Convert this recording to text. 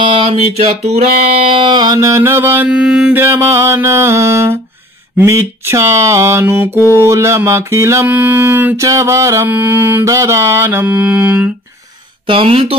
चतुराननवन्द्यमान मिच्छानुकूलमखिलं च वरं ददानं तं।